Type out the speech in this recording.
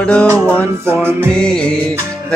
The one for me.